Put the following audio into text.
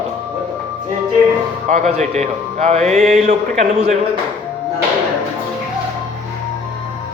কাকা যেটাই হোক, এই লোককে কেন বুঝাইব?